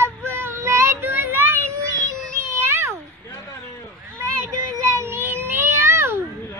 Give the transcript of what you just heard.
मैं दूल्हा। क्या कर रहे हो? मैं दूल्हा।